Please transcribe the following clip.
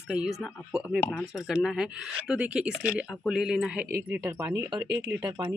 इसका यूज़ ना आपको अपने प्लांट्स पर करना है। तो देखिए इसके लिए आपको ले लेना है 1 लीटर पानी और 1 लीटर पानी।